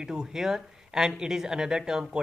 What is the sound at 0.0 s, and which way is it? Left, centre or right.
Speech, centre.